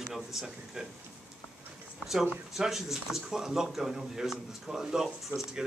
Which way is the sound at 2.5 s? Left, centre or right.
Centre.